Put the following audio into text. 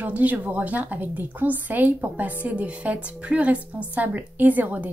Aujourd'hui, je vous reviens avec des conseils pour passer des fêtes plus responsables et zéro déchet.